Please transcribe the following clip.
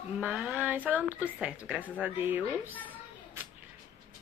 Mas tá dando tudo certo, graças a Deus.